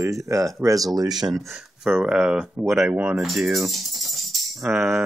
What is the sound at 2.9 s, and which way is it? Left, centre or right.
Speech, right.